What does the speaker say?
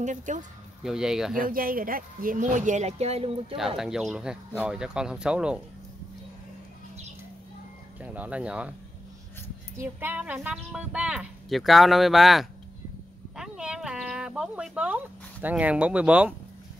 Chú. Vô dây rồi ha. Vô dây rồi đó, về mua về là chơi luôn cô chú. Chào tặng dù luôn ha. Rồi cho con thông số luôn. Trang đỏ lá nhỏ. Chiều cao là 53. Chiều cao 53. Tán ngang là 44. Tán ngang 44.